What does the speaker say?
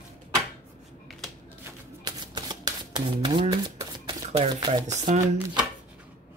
One more. Clarify the Sun.